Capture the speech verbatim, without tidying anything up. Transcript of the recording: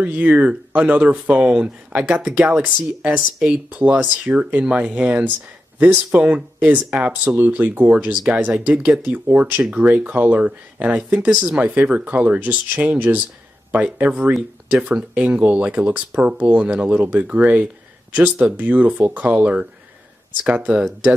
Year, another phone. I got the Galaxy S eight Plus here in my hands. This phone is absolutely gorgeous, guys. I did get the Orchid Gray color, and I think this is my favorite color. It just changes by every different angle, like it looks purple and then a little bit gray. Just a beautiful color. It's got the desert.